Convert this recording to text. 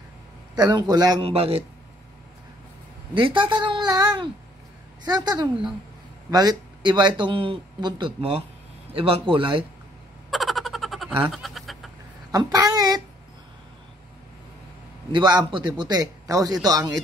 Tanong ko lang, bakit? Di, tatanong lang. Isang tanong lang. Bakit iba itong buntot mo? Ibang kulay? Ha? Ang pangit! Di ba ang puti-puti? Tapos ito ang